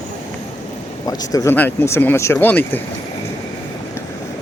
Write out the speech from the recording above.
Бачите, вже навіть мусимо на червоний йти.